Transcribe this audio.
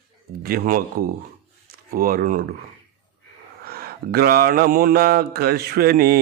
జిహ్మకు వరుణుడు, గ్రాణమున కశ్వని.